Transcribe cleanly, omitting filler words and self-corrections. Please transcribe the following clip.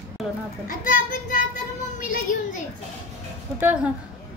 आलो ना आपण. आता आपण जाताना मम्मीला घेऊन जायचं. कुठं?